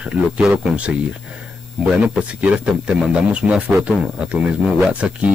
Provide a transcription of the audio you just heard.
Lo quiero conseguir. Bueno, pues si quieres te mandamos una foto a tu mismo WhatsApp aquí.